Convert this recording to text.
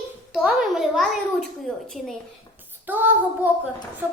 То ми малювали ручкою чи не з того боку, щоб.